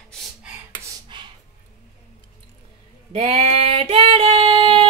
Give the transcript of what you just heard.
Day.